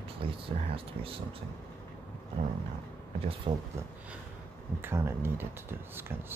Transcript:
Please, there has to be something. I don't know. I just felt that I kind of needed to do this kind of